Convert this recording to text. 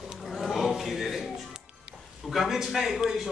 K'o kiderecho. Rukami chqe' k'o.